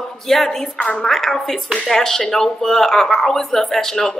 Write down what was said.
Yeah, these are my outfits from Fashionova. I always love Fashionova.